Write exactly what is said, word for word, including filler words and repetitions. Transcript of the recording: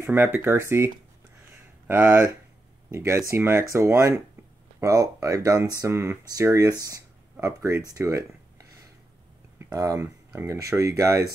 From Epic R C. Uh, you guys see my X oh one? Well, I've done some serious upgrades to it. Um, I'm gonna show you guys.